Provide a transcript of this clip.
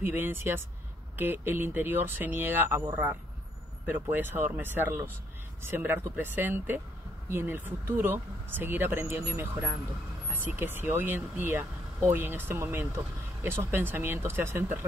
Vivencias que el interior se niega a borrar, pero puedes adormecerlos, sembrar tu presente y en el futuro seguir aprendiendo y mejorando. Así que si hoy en día, hoy en este momento, esos pensamientos te hacen